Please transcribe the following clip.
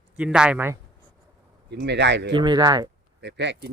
กินได้ไหม กินไม่ได้เลย กินไม่ได้ แต่แพะกิน